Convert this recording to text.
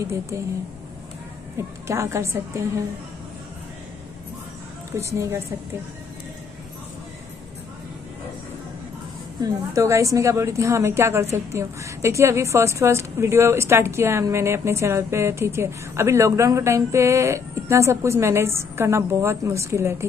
देते हैं, बट क्या कर सकते हैं, कुछ नहीं कर सकते। तो गाइस मैं क्या बोल रही थी, हाँ मैं क्या कर सकती हूँ। देखिए अभी first video start किया है मैंने अपने चैनल पे, ठीक है। अभी लॉकडाउन के टाइम पे इतना सब कुछ मैनेज करना बहुत मुश्किल है, ठीक।